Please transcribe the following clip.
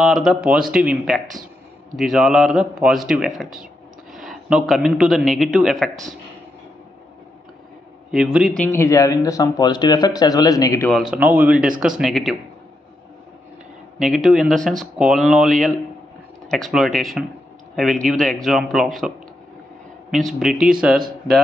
Are the positive impacts. These all are the positive effects. Now coming to the negative effects. Everything is having some positive effects as well as negative also. Now we will discuss negative. Negative in the sense colonial exploitation. I will give the example also. Means Britishers, they